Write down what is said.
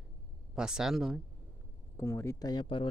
Pasando, ¿eh? Como ahorita ya paró.